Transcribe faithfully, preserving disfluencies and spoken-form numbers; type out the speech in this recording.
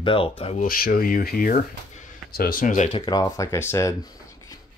Belt, I will show you here. So as soon as I took it off, like I said,